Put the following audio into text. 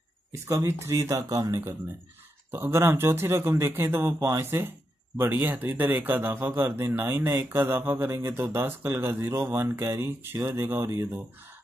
इसका भी 3 तक हमने करना है। तो अगर हम चौथी रकम देखें तो वो 5 से बड़ी है, तो इधर एक का इजाफा कर दें, 9 है, एक का इजाफा करेंगे तो 10 का लगा 0 1 कैरी 6 हो जाएगा और ये 2।